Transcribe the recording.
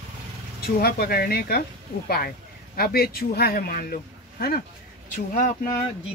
चूहा पकड़ने का उपाय। अब ये चूहा है मान लो, है ना, चूहा अपना।